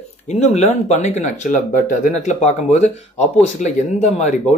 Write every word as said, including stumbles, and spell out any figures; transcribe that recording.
இன்னும் லேர்ன் பண்ணிக்கணும் ஆக்சுவலாக. பட் அதே நேரத்தில் பார்க்கும்போது ஆப்போசிட்ல எந்த மாதிரி பவுல்.